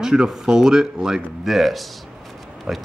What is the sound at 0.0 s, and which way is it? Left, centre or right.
Speech, centre.